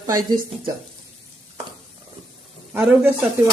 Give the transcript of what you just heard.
पाहिजेच तिच्यात. आरोग्यासाठी.